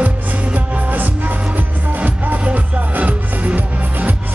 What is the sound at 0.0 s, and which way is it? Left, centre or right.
Music, right.